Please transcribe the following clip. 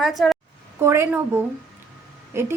করে নেব। এটি।